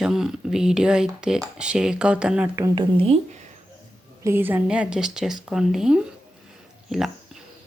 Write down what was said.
Video అయితే షేక్ అవుతున్నట్టు ఉంటుంది, ప్లీజ్ అండి అడ్జస్ట్ చేసుకోండి. ఇలా.